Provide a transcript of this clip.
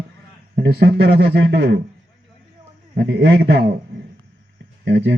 आणि सुंदर असा चेंडू आणि एक धाव या.